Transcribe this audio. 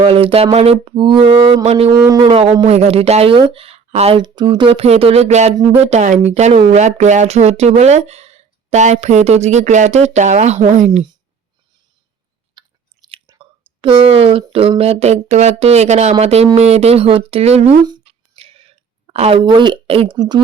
বলে, তার মানে পুরো মানে অন্যরকম হয়ে গেছে। তাই হোক, আর জুতো ভেতরে গ্লাস নিবে তাইনি, কেন ওরা গ্লাস হচ্ছে বলে তাই ভেতর দিকে গ্লাসে তারা হয়নি। তো তোমরা দেখতে পাচ্ছ এখানে আমাদের মেয়েদের হোস্টেলের রুম। আর ওই এই দুটো।